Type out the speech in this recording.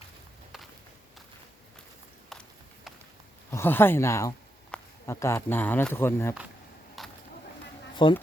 โอ้ยหนาว อากาศหนาวนะทุกคนครับ ฝน